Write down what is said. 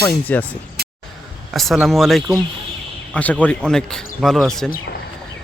ইঞ্চি আছে। আসসালামু আলাইকুম, আশা করি অনেক ভালো আছেন।